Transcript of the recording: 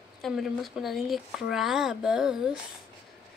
Damit muss man da hingehen. Grabes.